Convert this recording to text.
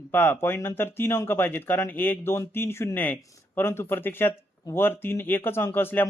Point नंतर 3 अंक पाहिजेत, कारण 1 2 3 0 आहे, परंतु प्रत्यक्षात वर 3 एकच अंक असल्यामुळे.